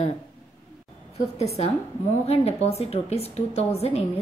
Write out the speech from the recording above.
Fifth sum, மோகன் deposit rupees 2000 in.